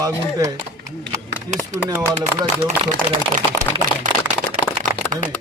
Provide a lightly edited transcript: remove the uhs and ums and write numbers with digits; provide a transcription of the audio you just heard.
బాగుంటే తీసుకునే వాళ్ళకు కూడా దేవుడు సౌకర్యాలు కల్పిస్తారు. ఏమి?